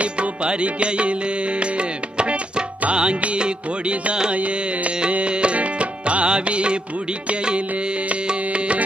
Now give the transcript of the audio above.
பறிக்கையிலே தாங்கி கொடிசாயே தாவி பிடிக்கையிலே.